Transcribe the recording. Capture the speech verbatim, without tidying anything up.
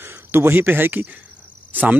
तो वहीं पे है कि सामने।